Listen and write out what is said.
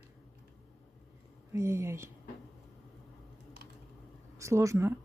Ай-яй-яй. Сложно.